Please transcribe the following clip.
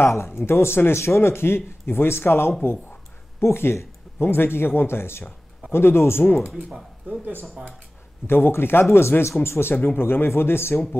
Então eu seleciono aqui e vou escalar um pouco. Por quê? Vamos ver o que que acontece. Ó. Quando eu dou zoom, ó, tanto essa parte. Então eu vou clicar duas vezes como se fosse abrir um programa e vou descer um pouco.